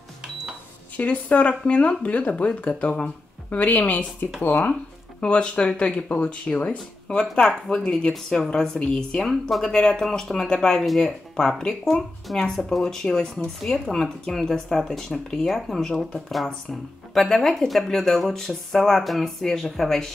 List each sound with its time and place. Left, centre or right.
0.9 s speech: left
5.2 s speech: centre
9.7 s speech: centre